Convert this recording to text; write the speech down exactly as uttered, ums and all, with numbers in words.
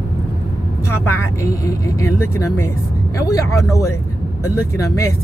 Popeye and, and, and looking a mess. And we all know what it, looking a mess.